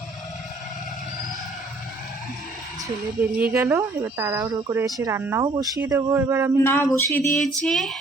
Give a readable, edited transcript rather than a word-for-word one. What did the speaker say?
ছেলে বেরিয়ে গেল, এবার তাড়াহুড়ো করে এসে রান্নাও বসিয়ে দেবো। এবার আমি না বসিয়ে দিয়েছি।